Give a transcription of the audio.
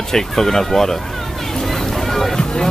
Take coconut water.